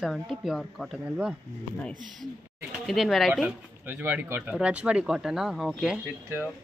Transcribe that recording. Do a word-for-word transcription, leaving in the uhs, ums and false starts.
Seventy pure cotton ಅಲ್ವಾ? Nice. ಇದೇನು variety? ರಜವಾಡಿ cotton. Rajwadi ಕಾಟನಾ? Okay. With.